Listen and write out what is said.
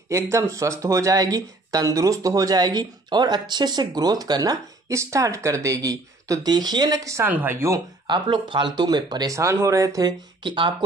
एकदम स्वस्थ हो जाएगी, तंदुरुस्त हो जाएगी और अच्छे से ग्रोथ करना स्टार्ट कर देगी। तो देखिए ना किसान भाइयों, आप लोग फालतू में परेशान हो रहे थे कि आपको।